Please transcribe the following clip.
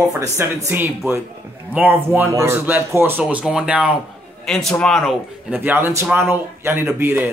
For the 17th, but Marv Won versus Lev Corso is going down in Toronto. And if y'all in Toronto, y'all need to be there.